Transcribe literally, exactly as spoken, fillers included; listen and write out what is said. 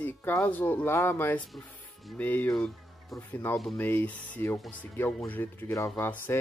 E caso lá mais pro meio, pro final do mês, se eu conseguir algum jeito de gravar a série,